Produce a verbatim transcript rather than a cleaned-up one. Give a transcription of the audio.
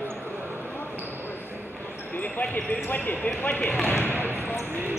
Перехвати, перехвати, перехвати.